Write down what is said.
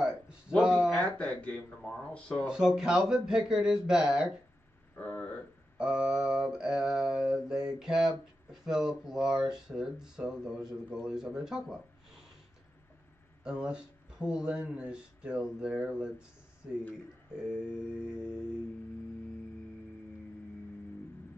Right, We'll be at that game tomorrow, so. So Calvin Pickard is back. All right. And they kept Philip Larson, so those are the goalies I'm going to talk about. Unless Poulin is still there, let's see.